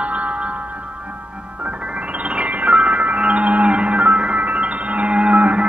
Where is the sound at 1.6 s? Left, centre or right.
Right.